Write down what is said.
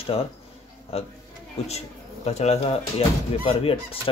और कुछ कचरा सा या वेपर भी।